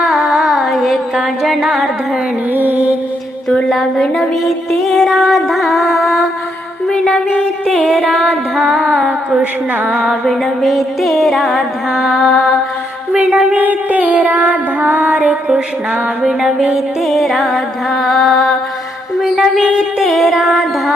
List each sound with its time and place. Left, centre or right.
0.0 s carnatic music: centre
2.5 s female singing: right
3.7 s music: centre
7.9 s music: centre
8.9 s a sound: centre
10.1 s music: centre
13.1 s female singing: centre
16.2 s music: centre